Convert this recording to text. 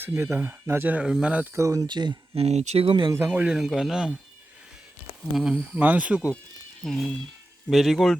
습니다. 낮에는 얼마나 더운지. 지금 영상 올리는 거는 만수국 메리골드.